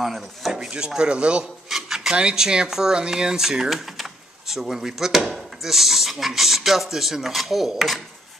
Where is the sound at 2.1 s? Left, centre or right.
Centre.